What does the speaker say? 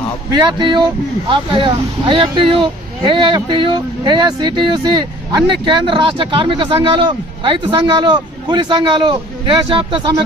BRTU, IFTU, AIFTU, AICTUC అన్ని కేంద్ర రాష్ట్ర కార్మిక సంఘాలు, రైతు సంఘాలు, కూలీ సంఘాలు దేశవ్యాప్త సమ్మె.